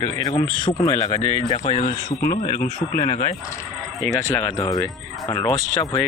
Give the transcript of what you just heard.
এরকম শুকনো এলাকা, যে দেখো এরকম শুকনো, এরকম শুকনো এলাকায় এই গাছ লাগাতে হবে, কারণ রসচাপ হয়ে।